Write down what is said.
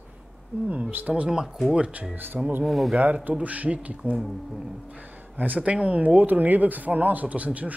Estamos numa corte, estamos num lugar todo chique. Aí você tem um outro nível que você fala, nossa, eu estou sentindo